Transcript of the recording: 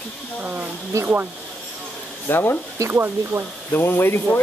Big one. That one? Big one, big one. The one waiting for